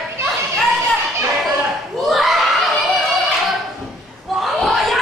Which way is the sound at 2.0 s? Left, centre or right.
Centre.